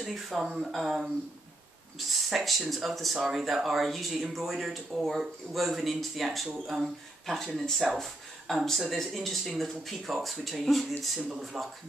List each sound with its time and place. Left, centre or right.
0.0 s speech: centre
11.1 s speech: right
11.4 s speech: centre